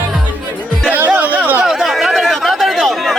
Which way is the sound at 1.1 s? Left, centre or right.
Right.